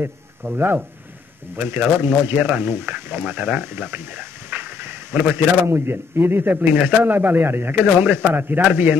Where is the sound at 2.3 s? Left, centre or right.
Right.